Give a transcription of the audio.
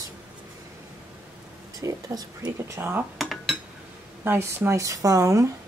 See, it does a pretty good job. Nice, nice foam.